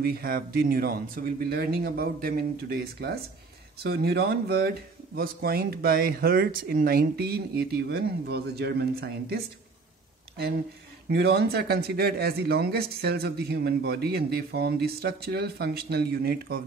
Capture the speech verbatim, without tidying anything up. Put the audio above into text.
We have the neuron. So we'll be learning about them in today's class. So neuron word was coined by Hertz in nineteen eighty-one, was a German scientist, and neurons are considered as the longest cells of the human body, and they form the structural functional unit of